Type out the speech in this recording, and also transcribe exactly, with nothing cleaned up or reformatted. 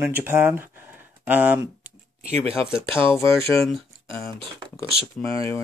In Japan. Um, here we have the PAL version, and we've got Super Mario.